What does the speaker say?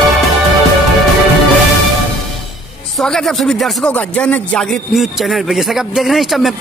स्वागत है आप सभी दर्शकों का जन जागृत न्यूज चैनल पे। जैसा कि आप देख रहे हैं, इस टाइम मैं